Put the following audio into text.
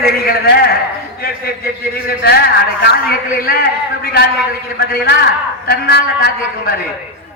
தெரிகிறத? சரி சரி சரி சரி. அட காது கேட்கல இல்ல, இப்ப எப்படி காது கேட்க வைக்கிற பாக்குறீங்களா? தன்னால காது கேட்கும் பாரு.